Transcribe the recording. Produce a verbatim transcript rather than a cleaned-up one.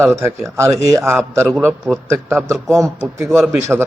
থাকে। আর এই আবদারগুলো প্রত্যেকটা আবদার কম পক্ষে করে বিশ হাজার।